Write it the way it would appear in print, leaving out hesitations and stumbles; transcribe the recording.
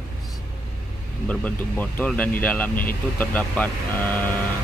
Berbentuk botol dan di dalamnya itu terdapat.